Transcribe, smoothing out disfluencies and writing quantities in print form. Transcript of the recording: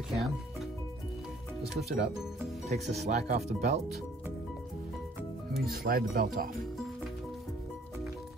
Cam, just lift it up, takes the slack off the belt, and we slide the belt off.